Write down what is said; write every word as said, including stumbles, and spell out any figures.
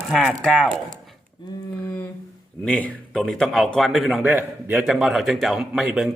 ห้าเก้า นี่ตรงนี้ต้องเอาก้อนได้อพี่น้องเด้อเดี๋ยวจังบ่าวเถาจังเจ้าไม่ให้เบิ่ง